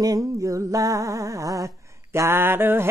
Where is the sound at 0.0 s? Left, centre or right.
Right.